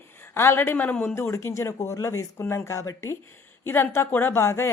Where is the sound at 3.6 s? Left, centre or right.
Left.